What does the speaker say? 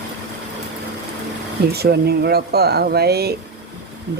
อีกส่วนหนึ่งเราก็เอาไว้